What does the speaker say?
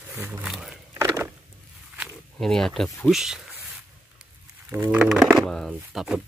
Ini ada bus. Oh, mantap.